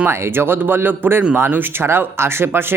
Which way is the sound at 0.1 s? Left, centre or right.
Right.